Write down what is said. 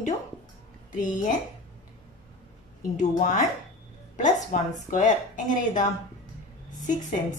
Into 3n into 1 plus 1 square. എങ്ങനെ എഴുതാം? 6n.